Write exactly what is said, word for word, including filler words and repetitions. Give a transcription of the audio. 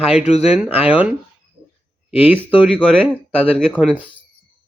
Hydrogen ion H তৈরি করে, তাদেরকে খনিজ।